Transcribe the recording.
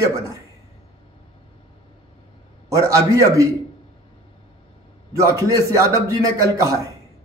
बना है। और अभी अभी जो अखिलेश यादव जी ने कल कहा है।